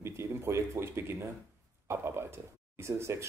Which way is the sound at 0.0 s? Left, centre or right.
Right.